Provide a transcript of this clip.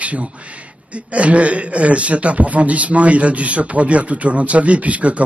Cet approfondissement, il a dû se produire tout au long de sa vie, puisque, comme